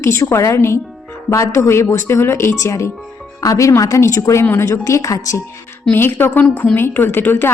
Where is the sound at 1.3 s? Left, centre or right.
Left.